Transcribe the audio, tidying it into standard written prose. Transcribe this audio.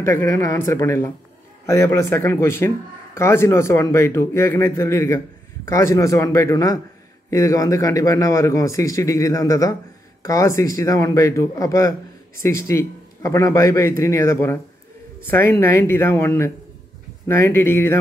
டக்கு டக்குன்னு ஆன்சர் பண்ணிடலாம். அதே போல் second question, cos inverse 1/2 ஏற்கனவே சொல்லியிருக்கேன். காஸ் இன்வர்ஸ் 1/2னா இதுக்கு வந்து கண்டிப்பாக என்னவாக இருக்கும்? 60 டிகிரி தான் இருந்தால் தான் காஸ் 60 தான் 1/2. அப்போ 60, அப்போ நான் பை பை 3ன்னு எழுத போகிறேன். சைன் 90 தான் 1, 90 டிகிரி தான்.